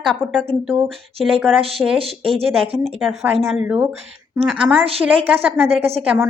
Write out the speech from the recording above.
কাপড়টা কিন্তু সেলাই করা শেষ। এই যে দেখেন এটার ফাইনাল লুক। আমার সেলাই কাজ আপনাদের কাছে কেমন?